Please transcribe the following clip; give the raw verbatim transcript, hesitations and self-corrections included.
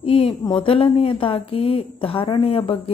ಈ ಮೊದಲನೆಯದಾಗಿ ಧಾರಣೆಯ ಬಗ್ಗೆ.